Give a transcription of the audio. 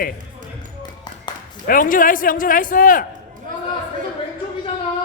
야, 영재 나이스, 영재 나이스. 계속 왼쪽이잖아.